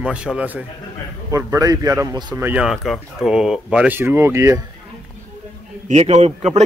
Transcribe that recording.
माशाल्लाह से, और बड़ा ही प्यारा मौसम है यहाँ का। तो बारिश शुरू हो गई है। ये कपड़े।